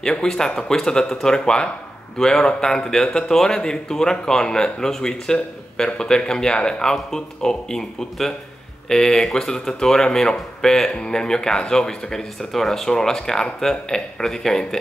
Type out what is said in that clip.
Io ho acquistato questo adattatore qua, 2,80 € di adattatore, addirittura con lo switch per poter cambiare output o input. E questo adattatore, almeno nel mio caso, visto che il registratore ha solo la SCART, è praticamente